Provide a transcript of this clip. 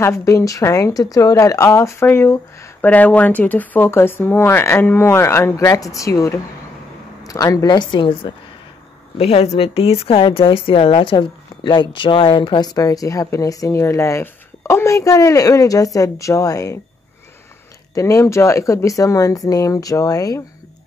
Have been trying to throw that off for you, but I want you to focus more and more on gratitude, on blessings, because with these cards I see a lot of like joy and prosperity, happiness in your life. Oh my God, I literally just said joy. The name Joy, it could be someone's name Joy.